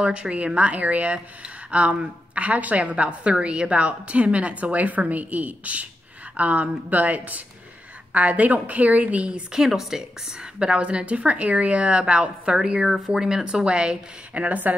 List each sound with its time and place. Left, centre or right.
0.0 s speech: right
9.5 s a woman's voice: centre; by 14.8 s right